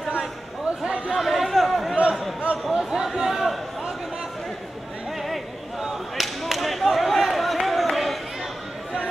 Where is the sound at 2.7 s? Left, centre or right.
Centre.